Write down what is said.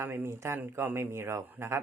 ถ้าไม่มีท่านก็ไม่มีเรานะครับ